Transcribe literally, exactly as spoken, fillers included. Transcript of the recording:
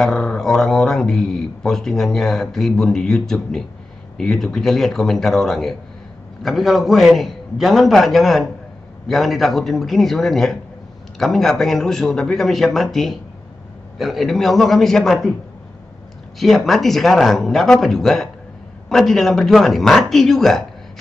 Orang-orang di postingannya Tribun di YouTube nih. Di YouTube kita lihat komentar orang ya. Tapi kalau gue nih, jangan Pak, jangan. Jangan ditakutin begini sebenarnya. Kami nggak pengen rusuh, tapi kami siap mati. Demi Allah kami siap mati. Siap mati sekarang, nggak apa-apa juga. Mati dalam perjuangan nih, mati juga.